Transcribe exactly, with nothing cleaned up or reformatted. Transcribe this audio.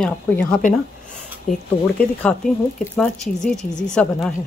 मैं आपको यहाँ पे ना एक तोड़ के दिखाती हूँ कितना चीज़ी चीज़ी सा बना है।